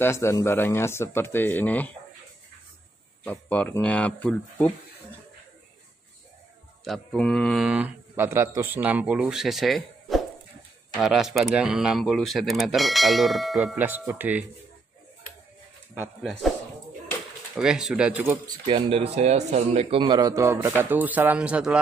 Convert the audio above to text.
Tes dan barangnya seperti ini. Popornya bullpup, tabung 460 cc, laras panjang 60 cm, alur 12 OD 14. Oke, sudah cukup sekian dari saya. Assalamualaikum warahmatullahi wabarakatuh. Salam satu.